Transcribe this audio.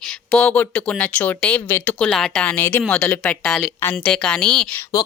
పోగొట్టుకున్న చోటే వెతుకులాట అనేది మొదలు పెట్టాలి. అంతేకాని.